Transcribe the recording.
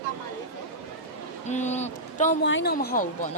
တော်မွိုင်းတော့မဟုတ်ဘူးပေါ့။